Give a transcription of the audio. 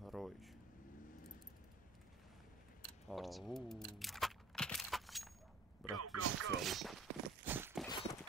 Rojić. Au. Brate, ceri.